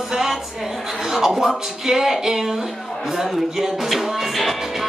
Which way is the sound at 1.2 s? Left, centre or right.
Centre.